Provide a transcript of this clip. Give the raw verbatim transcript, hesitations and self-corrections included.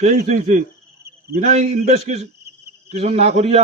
Case হয়েছে, বিনা investigation না করিয়া।